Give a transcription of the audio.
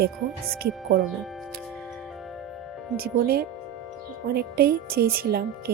দেখো, স্কিপ করো না। জীবনে অনেকটাই চেয়েছিলাম।